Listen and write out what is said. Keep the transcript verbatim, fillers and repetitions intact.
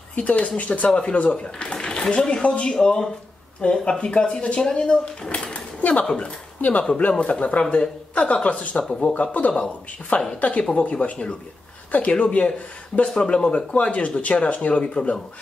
I to jest, myślę, cała filozofia. Jeżeli chodzi o aplikację docieranie, no nie ma problemu. Nie ma problemu, tak naprawdę taka klasyczna powłoka, podobało mi się. Fajnie, takie powłoki właśnie lubię. Takie lubię, bezproblemowe, kładziesz, docierasz, nie robi problemu.